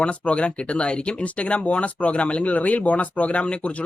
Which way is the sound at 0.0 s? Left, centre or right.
Left.